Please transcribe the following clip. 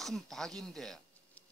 큰 박인데.